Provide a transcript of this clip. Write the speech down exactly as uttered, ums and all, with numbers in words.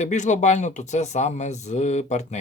Більш глобально, то це саме з партнерів.